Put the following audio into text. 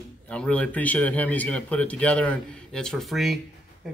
I'm really appreciative of him. He's going to put it together, and it's for free.